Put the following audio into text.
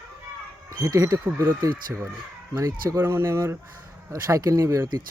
হেঁটে হেঁটে খুব বেরোতে ইচ্ছে করে, মানে ইচ্ছে করে মানে আমার সাইকেল নিয়ে বেরোতে ইচ্ছে।